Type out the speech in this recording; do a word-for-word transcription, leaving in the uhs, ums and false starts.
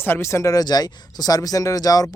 Service সেন্টারে যাই। তো সার্ভিস সেন্টারে যাওয়ার।